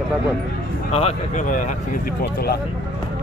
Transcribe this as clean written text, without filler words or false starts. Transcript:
هاك هاك ندي بورت.